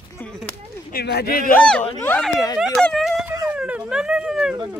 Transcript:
Imagine.